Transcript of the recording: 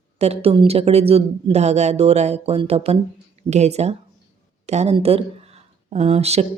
तर तुमच्याकडे जो धागा आहे, दोरा आहे, कोणता पण घ्यायचा. त्यानंतर शक्य.